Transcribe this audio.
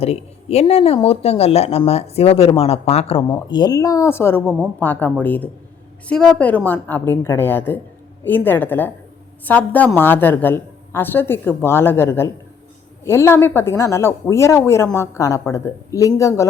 என்னென்ன மூர்த்தங்களில் நம்ம சிவபெருமானை பார்க்குறோமோ எல்லா ஸ்வரூபமும் பார்க்க முடியுது. சிவபெருமான் அப்படின்னு கிடையாது. இந்த இடத்துல சப்த மாதர்கள், அஷ்டதிக்கு பாலகர்கள் எல்லாமே பார்த்திங்கன்னா நல்லா உயரமாக காணப்படுது. லிங்கங்களும்.